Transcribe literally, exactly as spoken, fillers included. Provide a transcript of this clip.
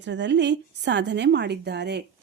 ಕ್ಷೇತ್ರದಲ್ಲಿ ಸಾಧನೆ ಮಾಡಿದ್ದಾರೆ.